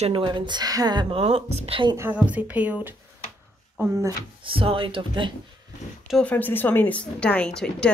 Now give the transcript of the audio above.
General wear and tear marks. Paint has obviously peeled on the side of the door frame, so this is what I mean, it's stained, so it